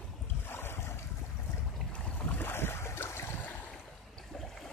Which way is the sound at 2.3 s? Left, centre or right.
Left.